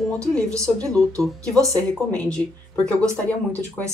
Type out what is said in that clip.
Um outro livro sobre luto que você recomende, porque eu gostaria muito de conhecer.